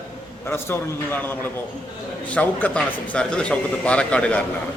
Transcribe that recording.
റെസ്റ്റോറൻറ്റിൽ നിന്നാണ് നമ്മളിപ്പോൾ ഷൗക്കത്താണ് സംസാരിച്ചത്. ഷൗക്കത്ത് പാലക്കാടുകാരനാണ്.